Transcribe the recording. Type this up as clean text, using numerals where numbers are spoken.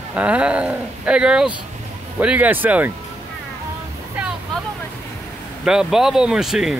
Hey girls, what are you guys selling? Sell bubble machine. The bubble machine.